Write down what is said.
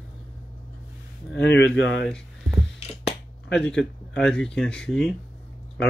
Anyway guys, as you can see, I